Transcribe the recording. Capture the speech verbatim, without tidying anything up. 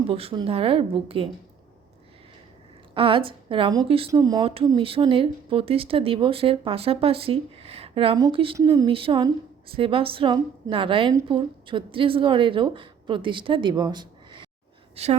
বসুন্ধরার বুকে। আজ রামকৃষ্ণ মঠ ও মিশনের প্রতিষ্ঠা দিবসের পাশাপাশি রামকৃষ্ণ মিশন সেবাশ্রম নারায়ণপুর ছত্তিশগড়েরও প্রতিষ্ঠা দিবস।